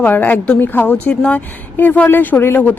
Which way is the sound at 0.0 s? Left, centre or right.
Left.